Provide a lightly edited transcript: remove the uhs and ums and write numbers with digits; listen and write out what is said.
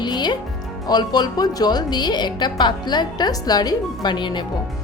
মিলিয়ে অল্প অল্প জল দিয়ে একটা পাতলা একটা স্লারি বানিয়ে নেব।